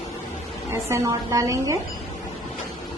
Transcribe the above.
ऐसे नॉट डालेंगे।